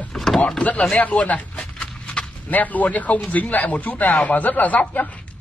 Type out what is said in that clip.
Đó, rất là nét luôn này. Nét luôn chứ không dính lại một chút nào và rất là róc nhá.